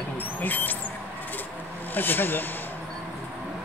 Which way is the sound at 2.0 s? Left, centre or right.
Left.